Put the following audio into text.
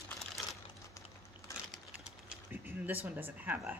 This one doesn't have a